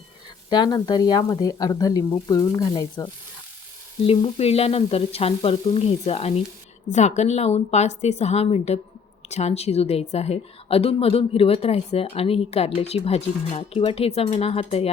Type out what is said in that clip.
त्यानंतर यामध्ये अर्ध लिंबू पिळून घालायचं. लिंबू पिळल्यानंतर छान परतून घ्यायचं आणि झाकण लावून 5 ते 6 मिनटं छान शिजू द्यायचं आहे. अधूनमधून फिरवत राहायचं आणि ही कारल्याची भाजी म्हणा किंवा ठेचा म्हणा हा तयार.